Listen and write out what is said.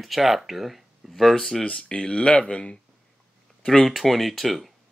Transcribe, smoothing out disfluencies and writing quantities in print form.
Chapter, verses 11 through 22.